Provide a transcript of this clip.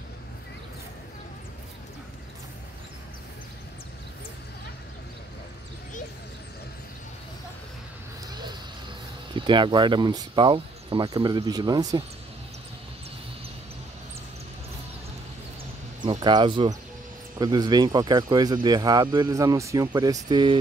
Aqui tem a guarda municipal, que é uma câmera de vigilância. No caso, quando eles veem qualquer coisa de errado, eles anunciam por este